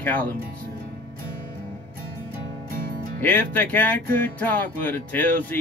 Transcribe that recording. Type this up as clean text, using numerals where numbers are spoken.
Kalamazoo. If the cat could talk, what a tales.